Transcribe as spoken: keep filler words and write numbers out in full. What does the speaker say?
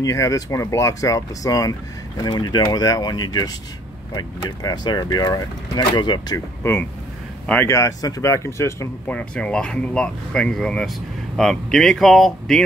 You have this one that blocks out the sun, and then when you're done with that one, you just, if I can get it past there, it'll be all right. And that goes up too. Boom. All right, guys, central vacuum system. Point I'm seeing a lot, a lot of things on this. Um, give me a call, Dean.